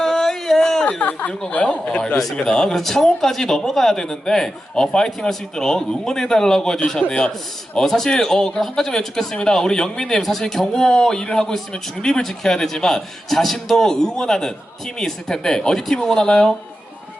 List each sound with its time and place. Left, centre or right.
0.0 s a sound: centre
0.9 s a man's voice: left
2.3 s a man's voice: centre